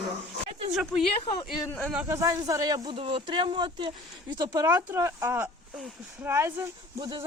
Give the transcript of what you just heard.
Він вже поїхав, і наказання зараз я буду отримувати від оператора, а Фрайзен буде.